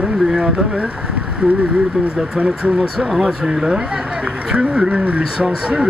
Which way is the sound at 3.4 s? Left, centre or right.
Centre.